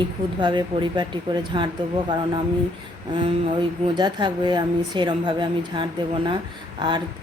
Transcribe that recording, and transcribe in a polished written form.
নিখুঁতভাবে পরিপাটি করে ঝাঁট দেবো, কারণ আমি ওই গোঁজা থাকবে, আমি সেরমভাবে আমি ঝাঁট দেবো না। আর।